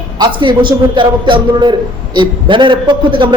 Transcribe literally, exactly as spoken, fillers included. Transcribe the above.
আজকে এই বৈষম্যহীন কারামুক্তি আন্দোলনের এই ব্যানারের পক্ষ থেকে আমরা।